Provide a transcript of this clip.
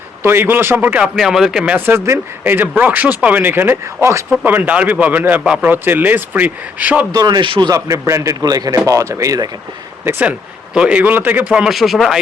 তো এইগুলো সম্পর্কে আপনি আমাদেরকে মেসেজ দিন। এই যে ব্রক শুজ পাবেন এখানে, অক্সফোর্ড পাবেন, ডার্বি পাবেন, আপনার হচ্ছে লেস ফ্রি, সব ধরনের শুজ আপনি ব্র্যান্ডেডগুলো এখানে পাওয়া যাবে। এই যে দেখেন, দেখছেন তো? এগুলো থেকে ফর্মাল শুজ।